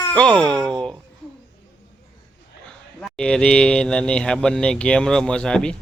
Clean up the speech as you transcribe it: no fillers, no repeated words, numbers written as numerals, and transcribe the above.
ઓહો, રે અને હા, બંને ગેમ રમો છે. બી.